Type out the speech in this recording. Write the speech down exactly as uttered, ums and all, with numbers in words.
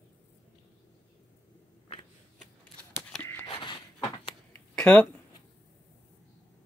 Cup.